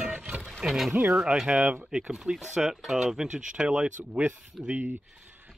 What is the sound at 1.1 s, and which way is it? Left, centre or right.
Speech, centre.